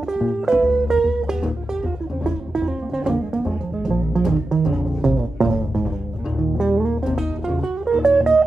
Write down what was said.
(no speech)